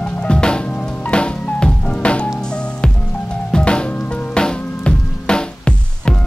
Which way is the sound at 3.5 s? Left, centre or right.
Centre.